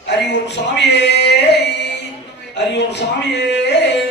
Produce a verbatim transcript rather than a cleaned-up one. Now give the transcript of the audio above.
ஹரி ஓம் சுவாமியே, ஹரி ஓம் சுவாமியே.